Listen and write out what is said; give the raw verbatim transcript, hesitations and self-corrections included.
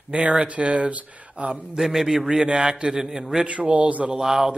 narratives. Um, they may be reenacted in, in rituals that allow